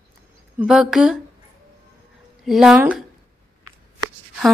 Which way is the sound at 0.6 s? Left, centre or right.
Centre.